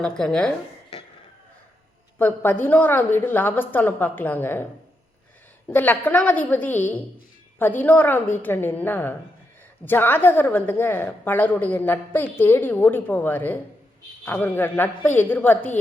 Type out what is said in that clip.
வணக்கங்க. இப்போ 11ஆம் வீடு லாபஸ்தானம் பார்க்கலாங்க. இந்த லக்னாதிபதி 11ஆம் வீட்டில் நின்னா ஜாதகர் வந்துங்க பலருடைய நட்பை தேடி ஓடி போவார். அவங்க நட்பை எதிர்பார்த்து.